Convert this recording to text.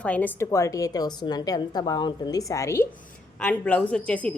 Finest quality అయితే వస్తుందంటే అంత బాగుంటుంది శారీ. అండ్ బ్లౌజ్ వచ్చేసి ఇది.